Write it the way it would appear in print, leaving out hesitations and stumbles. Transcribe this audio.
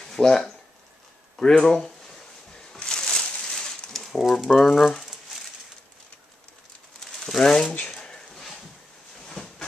Flat griddle, 4 burner range.